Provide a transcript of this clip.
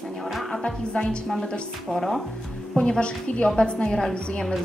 Seniora, a takich zajęć mamy dość sporo, ponieważ w chwili obecnej realizujemy